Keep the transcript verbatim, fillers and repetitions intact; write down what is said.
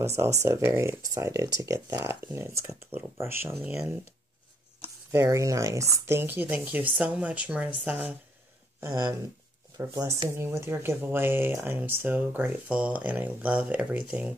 Was also very excited to get that, and it's got the little brush on the end. Very nice. Thank you, thank you so much, Marissa, um, for blessing me with your giveaway. I am so grateful, and I love everything.